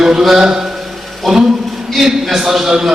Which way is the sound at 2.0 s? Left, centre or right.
Centre.